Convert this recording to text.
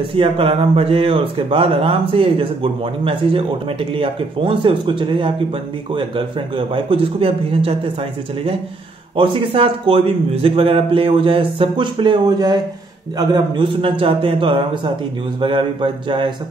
जैसे ही आपका अलार्म बजे और उसके बाद आराम से जैसे good morning message है ऑटोमेटिकली आपके फ़ोन से उसको चले जाए, आपकी बंदी को या गर्लफ्रेंड को या वाइफ को, जिसको भी आप भेजना चाहते हैं आसानी से चले जाए। और उसी के साथ कोई भी म्यूजिक वगैरह प्ले हो जाए, सब कुछ प्ले हो जाए। अगर आप न्यूज़ सुनना चाहते हैं तो अलार्म के साथ ही न्यूज़ वगैरह भी बज जाए, सब।